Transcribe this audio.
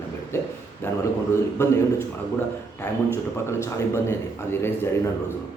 పెడితే దానివల్ల కొన్ని రోజులు ఇబ్బంది అయి ఉండొచ్చు. మనకు కూడా ట్యాంక్ బండ్ చుట్టుపక్కల చాలా ఇబ్బంది అయింది అది రేస్ జరిగిన రోజులు.